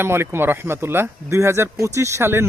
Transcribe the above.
আসসালামু আলাইকুম রহমতুল্লাহ। 2025 সালের।